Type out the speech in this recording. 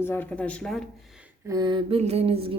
Arkadaşlar. Bildiğiniz gibi.